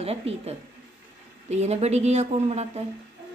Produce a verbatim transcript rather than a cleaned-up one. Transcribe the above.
है पी तक। तो ये नब्बे डिग्री का कोण बनाता है।